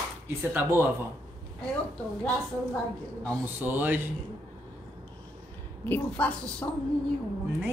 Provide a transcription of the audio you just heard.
E você tá boa, vó? Eu tô, graças a Deus. Almoçou hoje? Não faço sono nenhuma. Nem.